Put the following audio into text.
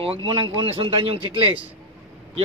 Huwag mo nang sundan yung checklist.